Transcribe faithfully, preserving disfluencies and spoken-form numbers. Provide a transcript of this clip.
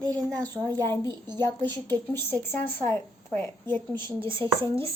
Sonra yani bir yaklaşık yetmiş seksen sayfa, yetmişinci sekseninci.